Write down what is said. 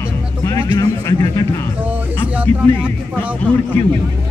दिन में तो 12 ग्राम आ जाता था। तो इस अब कितने यात्रा में आपके पड़ाव और क्यों?